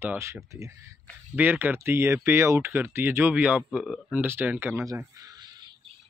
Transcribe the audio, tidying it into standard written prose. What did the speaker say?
बर्दाश्त करती है, बेयर करती है, पे आउट करती है, जो भी आप अंडरस्टैंड करना चाहें।